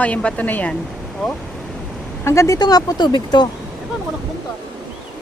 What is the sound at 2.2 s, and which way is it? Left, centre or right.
Speech, left.